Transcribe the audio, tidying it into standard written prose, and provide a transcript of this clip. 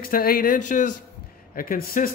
To 8 inches, a consistent.